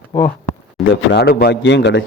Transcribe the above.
ஓ. இந்த ஃப்ராடு பாக்கியம் கடைசி.